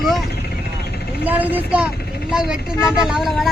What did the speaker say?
పిల్లడికి తీసుకో, పిల్లకి పెట్టిందంటే లవల.